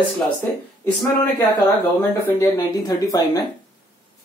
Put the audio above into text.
Class थे। इसमें उन्होंने क्या करा, गवर्नमेंट ऑफ इंडिया 1935 में।